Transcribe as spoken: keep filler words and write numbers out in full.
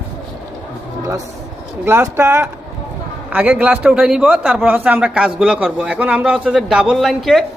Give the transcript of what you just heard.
Glass গ্লাসটা আগে গ্লাসটা উঠে নিব, তারপর হচ্ছে আমরা কাজগুলো করব। এখন আমরা হচ্ছে যে ডাবল লাইনকে।